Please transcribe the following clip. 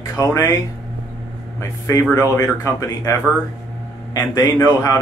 Kone, my favorite elevator company ever, and they know how